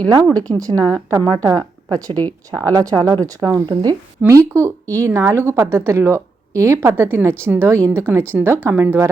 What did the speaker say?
ఇలా ఉడికించిన టమాటా పచ్చడి చాలా చాలా రుచిగా ఉంటుంది. మీకు ఈ 4 పద్ధతుల్లో ఏ పద్ధతి నచ్చిందో, ఎందుకు నచ్చిందో కమెంట్ ద్వారా.